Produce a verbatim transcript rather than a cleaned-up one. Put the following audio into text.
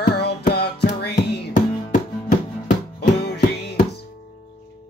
Earl Duck Terrain, blue jeans.